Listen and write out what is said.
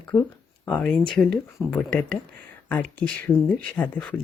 দেখো অরেঞ্জ হলো বোটাটা, আর কি সুন্দর সাদা ফুল।